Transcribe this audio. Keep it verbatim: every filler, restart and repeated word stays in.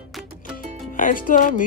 Nice to meet.